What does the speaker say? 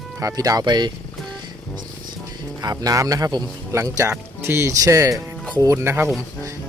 พาพี่ดาวไป อาบน้ำนะครับผมหลังจากที่แช่โคลนนะครับผม